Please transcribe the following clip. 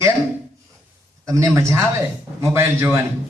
કેમ તમને મજા આવે મોબાઈલ જોવાની?